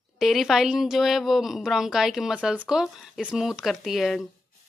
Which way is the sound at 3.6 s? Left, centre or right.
Centre.